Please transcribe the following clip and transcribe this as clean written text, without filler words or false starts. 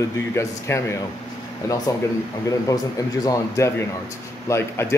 Do you guys' cameo, and also I'm gonna post some images on DeviantArt. Like I did.